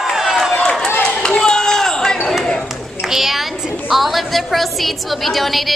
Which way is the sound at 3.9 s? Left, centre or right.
Centre.